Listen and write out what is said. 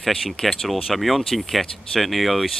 Fishing kit and also my hunting kit, certainly early.